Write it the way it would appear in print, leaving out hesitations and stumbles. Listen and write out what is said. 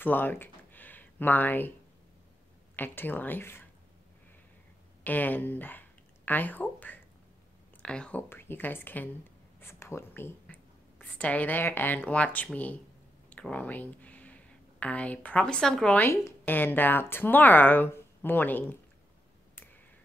Vlog my acting life, and I hope you guys can support me. Stay there and watch me growing. I promise I'm growing. And tomorrow morning,